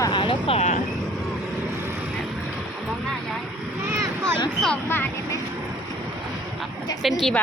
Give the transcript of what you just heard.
วาแล้วขวา มองหน้ายาย แม่ขออีก2 บาทได้ไหม เป็นกี่บาท?